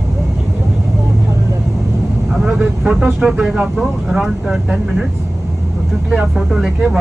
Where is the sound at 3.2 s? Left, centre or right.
Centre.